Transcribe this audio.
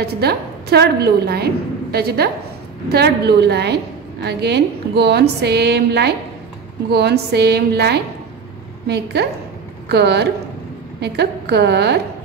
Touch the third blue line, touch the third blue line. Again go on same line, go on same line, make a curve, make a curve.